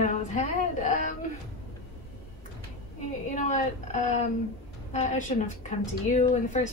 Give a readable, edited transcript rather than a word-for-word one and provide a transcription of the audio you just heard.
Head. You know what? I shouldn't have come to you in the first